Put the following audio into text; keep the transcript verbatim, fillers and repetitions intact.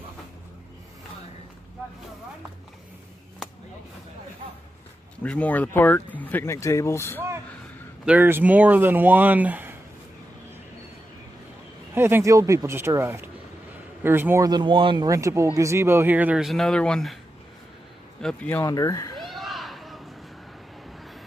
There's more of the park, picnic tables. There's more than one. Hey, I think the old people just arrived. There's more than one rentable gazebo here. There's another one up yonder.